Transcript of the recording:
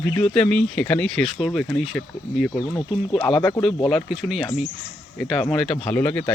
ভিডিওতে আমি এখানেই শেষ করবো, এখানেই শেষ ইয়ে করবো। নতুন আলাদা করে বলার কিছু নেই। আমার এটা ভালো লাগে তাই।